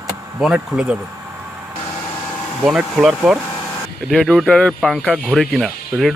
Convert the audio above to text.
Bonnet খুলে যাবে। Bonnet খোলার পর রেডিয়েটরের পাংখা ঘুরে কিনা,